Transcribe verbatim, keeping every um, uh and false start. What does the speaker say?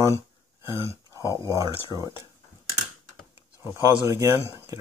On and hot water through it. So we'll pause it again, get